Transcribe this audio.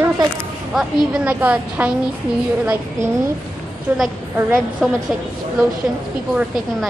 There was like even like a Chinese New Year like thingy. So like I read so much like explosions. People were taking like.